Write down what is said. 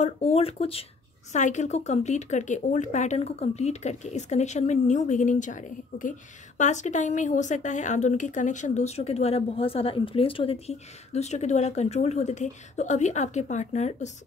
और ओल्ड कुछ साइकिल को कंप्लीट करके, ओल्ड पैटर्न को कंप्लीट करके इस कनेक्शन में न्यू बिगिनिंग चाह रहे हैं। ओके, पास्ट के टाइम में हो सकता है आप दोनों की कनेक्शन दूसरों के द्वारा बहुत ज़्यादा इन्फ्लुएंस्ड होती थी, दूसरों के द्वारा कंट्रोल्ड होते थे, तो अभी आपके पार्टनर उस